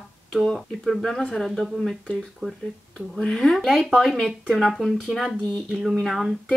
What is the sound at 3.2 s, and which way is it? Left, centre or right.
Speech, centre.